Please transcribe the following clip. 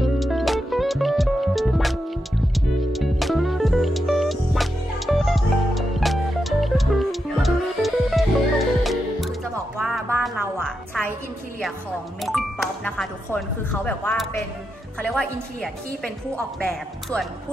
คือจะบอกว่าบ้านเราอ่ะใช้ interior ของ Made in Pop นะคะทุกคนคือเขาแบบว่าเป็นเขาเรียกว่า interior ที่เป็นผู้ออกแบบส่วนผู้